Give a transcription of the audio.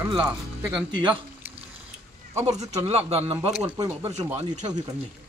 Kan la te kan ti a, amar chu ṭan lak dan number 1 pawimawh ber chu mahni theuh hi kan ni.